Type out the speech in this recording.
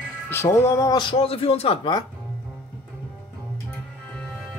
Schauen wir mal, was Chance für uns hat, wa?